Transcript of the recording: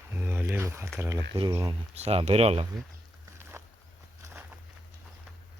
લીલું ખાતર એટલે ભર્યું, આમ સા ભર્યો લાગે.